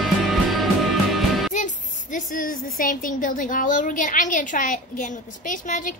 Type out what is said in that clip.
Since this is the same thing building all over again, I'm going to try it again with the space magic.